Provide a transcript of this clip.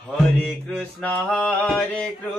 Hare Krishna Hare.